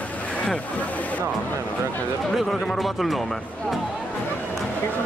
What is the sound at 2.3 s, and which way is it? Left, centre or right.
Speech, centre.